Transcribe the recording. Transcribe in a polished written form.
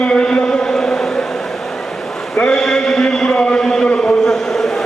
రైతులకు దయచేసి మీరు కూడా ఆలోచించాలి భవిష్యత్తు.